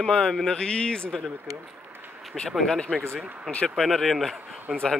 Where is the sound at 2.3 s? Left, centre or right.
Centre.